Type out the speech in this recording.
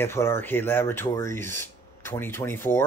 I put RK Laboratories 2024.